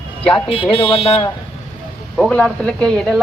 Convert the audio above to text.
ಜಾತಿ ಭೇದವನ್ನ ಹೋಗಲಾಡಿಸಲಿಕ್ಕೆ ಏನೆಲ್ಲ.